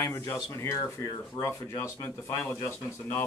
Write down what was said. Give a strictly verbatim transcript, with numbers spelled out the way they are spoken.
Adjustment here for your rough adjustment. The final adjustment's the knob.